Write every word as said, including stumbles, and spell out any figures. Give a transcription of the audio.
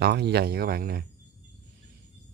Đó, như vậy các bạn nè.